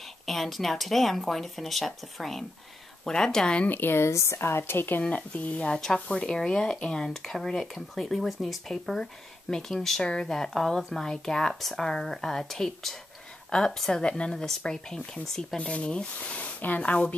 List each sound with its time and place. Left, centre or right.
0.3 s speech: centre
3.6 s speech: left
3.9 s speech: left
4.4 s a woman's voice: left
5.1 s speech: left
6.1 s speech: centre
15.5 s speech: left